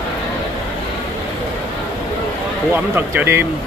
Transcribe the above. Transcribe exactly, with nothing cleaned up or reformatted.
Khu ẩm thực chợ đêm.